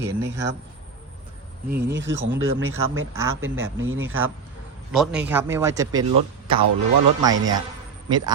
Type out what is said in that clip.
เห็นนะครับ นี่คือของเดิมนะครับเม็ดอาร์คเป็นแบบนี้นะครับ รถนะครับไม่ว่าจะเป็นรถเก่าหรือว่ารถใหม่เนี่ยเม็ด